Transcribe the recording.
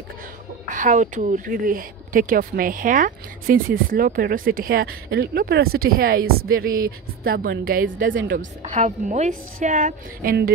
How to really take care of my hair, since it's low porosity hair. Low porosity hair is very stubborn, guys. Doesn't have moisture and